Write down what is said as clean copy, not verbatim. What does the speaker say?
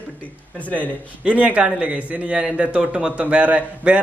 മനസ്സിലായില്ലേ? ഇനി ഞാൻ കാണില്ല ഗൈസ്. ഇനി ഞാൻ എന്റെ തോട്ട് മൊത്തം വേറെ വേറെ.